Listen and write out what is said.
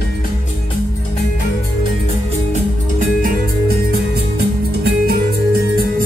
(no speech)